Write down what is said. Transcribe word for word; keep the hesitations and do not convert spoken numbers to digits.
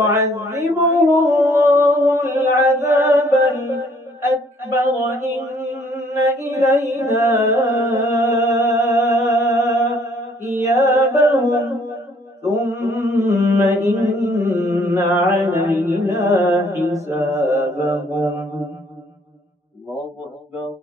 فيعذبه الله العذاب الأكبر. إن إلينا إيابهم ثم إن علينا حسابهم. الله أكبر.